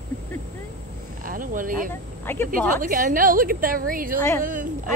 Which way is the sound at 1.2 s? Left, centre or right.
Right.